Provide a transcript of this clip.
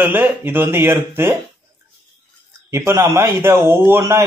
இது வந்து எர்த்து. இப்போ நாம் இதை ஒவ்வொன்றா.